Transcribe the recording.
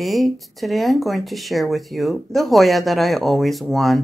Today I'm going to share with you the Hoya that I always want.